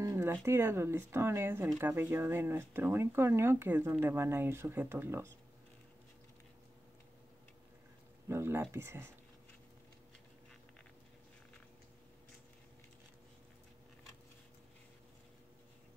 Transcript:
Las tiras, los listones, el cabello de nuestro unicornio, que es donde van a ir sujetos los lápices.